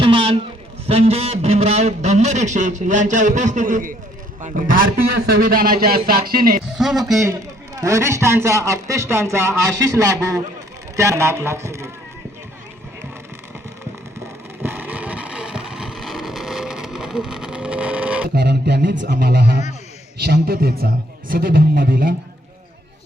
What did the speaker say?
मान संजय भीमराव धम्मदीक्षित यांच्या उपस्थितीत भारतीय संविधानाच्या साक्षीने सुमुखी वरिष्ठांचा, आपतेष्टांचा आशिष लाभो त्या लाख लाख. कारण त्यांनीच आम्हाला हा शांततेचा सदधम्म दिला.